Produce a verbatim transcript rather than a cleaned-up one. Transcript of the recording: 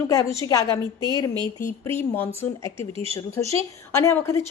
કહેવું છે કે આગામી તેર મેથી pre monsoon activity શરૂ થશે અને આ વખતે.